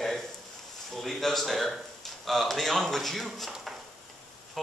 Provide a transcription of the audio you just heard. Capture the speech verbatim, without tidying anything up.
Okay, we'll leave those there. Uh, Leon, would you